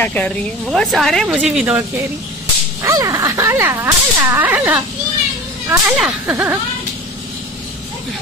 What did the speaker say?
क्या कर रही है? वो सारे मुझे भी दो कह रही। आला आला आला आला आला।